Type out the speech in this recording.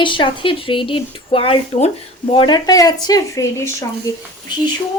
সাথে রেডের dual tone, বর্ডারটা যাচ্ছে রেডের সঙ্গে, ভীষণ।